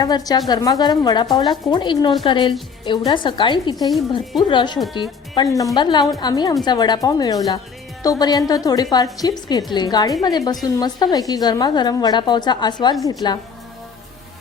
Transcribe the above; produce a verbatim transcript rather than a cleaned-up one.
वरच्या गरमागरम वडापावला कोण इग्नोर करेल? एवढ्या सकाळी तिथेही भरपूर रश होती, पण नंबर लावून आम्ही आमचा वडापाव मिळवला. तोपर्यंत थोडेफार चिप्स घेतले. गाडीमध्ये बसून मस्तपैकी गरमागरम वडापावचा आस्वाद घेतला.